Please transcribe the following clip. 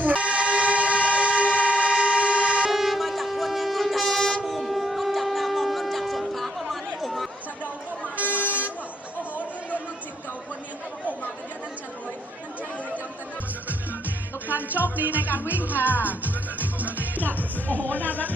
มาจากควนเนียงนนจากรัตภูมินนจากนามอมนนจากสงขลาก็มานี่โอ้มาสะเดาก็มามากันทั่วโอ้โหนุ่นนุ่นนุ่นศิษย์เก่าควนเนียงก็โอ้มากันเยอะนั่นฉลวยนั่นใช่เลยจำกันได้ ทุกท่านโชคดีในการวิ่งค่ะ โอ้โหน่ารัก